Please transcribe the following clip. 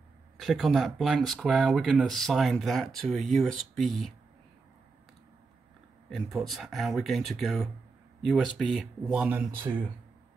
Click on that blank square. We're going to assign that to a USB inputs, and we're going to go USB 1 and 2.